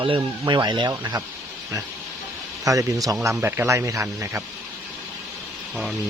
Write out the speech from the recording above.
เริ่มไม่ไหวแล้วนะครับนะ ถ้าจะบินสองลำแบตก็ไล่ไม่ทันนะครับ พอมี